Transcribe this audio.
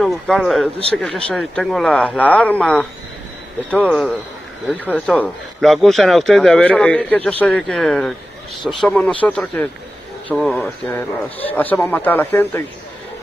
A buscar, dice que yo tengo la arma, de todo, me dijo de todo. Lo acusan a usted de haber... A mí que yo soy, que somos nosotros que hacemos matar a la gente.